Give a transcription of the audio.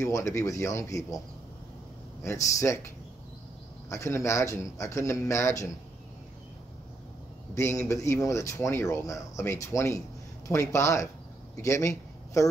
People want to be with young people, and it's sick. I couldn't imagine being with, even with a 20-year-old now. I mean, 20, 25. You get me?